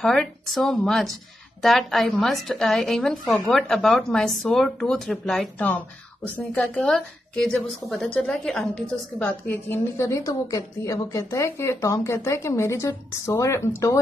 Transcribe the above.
Hurt so much that I even forgot about my sore tooth, replied Tom. उसने क्या कहा कि जब उसको पता चला कि आंटी तो उसकी बात की यकीन नहीं कर रही, तो वो कहता है कि टॉम कहता है कि मेरी जो सोर टो।